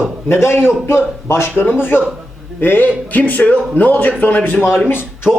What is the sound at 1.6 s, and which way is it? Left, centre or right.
Speech, left.